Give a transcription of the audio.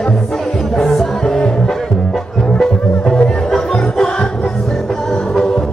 El amor cuando es verdad.